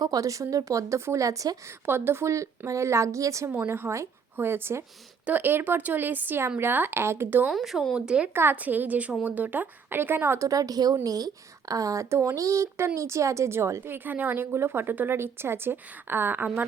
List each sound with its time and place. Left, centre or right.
0.0 s a woman's voice: right
1.9 s a woman's voice: right
3.7 s speech: right
4.4 s speech: right
7.5 s speech: centre
7.9 s speech: centre
8.3 s speech: right
11.7 s speech: right